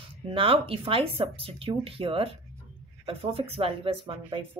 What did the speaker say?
Now if I substitute here f of x value as 1 by 4.